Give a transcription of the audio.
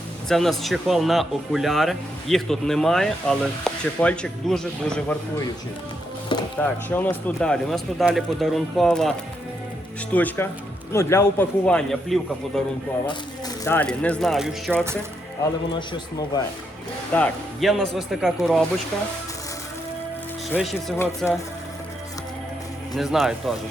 Це в нас чехол на окуляри. Їх тут немає, але чехольчик дуже-дуже вартуючий. Так, що у нас тут далі? У нас тут далі подарункова штучка. Ну, для упакування, плівка подарункова. Далі не знаю, що це, але воно щось нове. Так, є в нас ось така коробочка. Швидше всього, це не знаю теж.